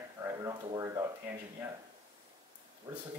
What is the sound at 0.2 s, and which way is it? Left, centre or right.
Speech, centre.